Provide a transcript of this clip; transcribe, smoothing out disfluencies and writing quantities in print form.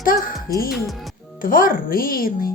Птахи, тварини.